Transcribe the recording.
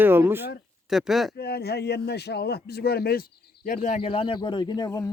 Olmuş. Tepe. Yani her yerine inşallah biz görmeyiz. Yerden gelene görür. Yine bunlar.